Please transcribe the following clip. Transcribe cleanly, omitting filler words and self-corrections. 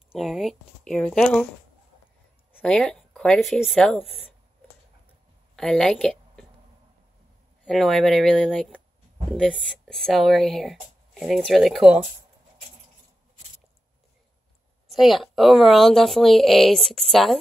All right, here we go. So yeah, quite a few cells. I like it. I don't know why, but I really like this cell right here. I think it's really cool. So yeah, overall, definitely a success.